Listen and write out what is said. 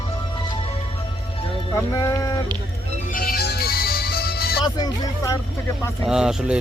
আপনার 5 ইঞ্চি, 4 থেকে 5 ইঞ্চি। আসলে।